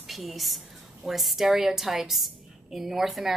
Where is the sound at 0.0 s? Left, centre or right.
Centre.